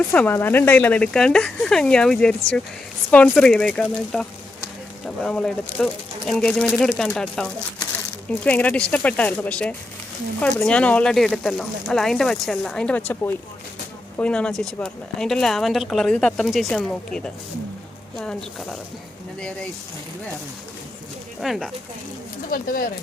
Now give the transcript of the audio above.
സമാധാനം ഉണ്ടായില്ല അതെടുക്കാണ്ട്. ഞാൻ വിചാരിച്ചു സ്പോൺസർ ചെയ്തേക്കാന്ന് കേട്ടോ. അപ്പോൾ നമ്മളെടുത്തു. എൻഗേജ്മെൻറ്റിന് എടുക്കാൻ കേട്ടോ. എനിക്ക് ഭയങ്കരമായിട്ട് ഇഷ്ടപ്പെട്ടായിരുന്നു, പക്ഷേ കുഴപ്പമില്ല, ഞാൻ ഓൾറെഡി എടുത്തല്ലോ. അല്ല, അതിന്റെ പച്ചയല്ല, അതിന്റെ പച്ച പോയി പോയി എന്നാണ് ആ ചേച്ചി പറഞ്ഞത്. അതിന്റെ ലാവൻഡർ കളർ, ഇത് തത്തം ചേച്ചിയാണ് നോക്കിയത്, ലാവൻഡർ കളർ വേണ്ട. ഇതുപോലത്തെ വേറെ.